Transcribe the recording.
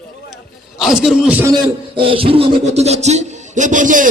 আজকের অনুষ্ঠানের শুরু আমরা করতে যাচ্ছি। এ পর্যায়ে।